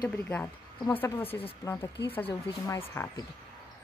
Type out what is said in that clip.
Obrigada. Vou mostrar pra vocês as plantas aqui e fazer um vídeo mais rápido.